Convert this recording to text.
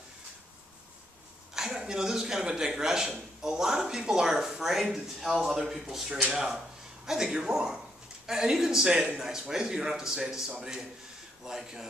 I don't, you know, this is kind of a digression. A lot of people are afraid to tell other people straight out, I think you're wrong. And you can say it in nice ways. You don't have to say it to somebody like